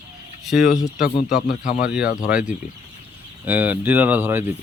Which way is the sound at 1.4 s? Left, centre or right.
Left.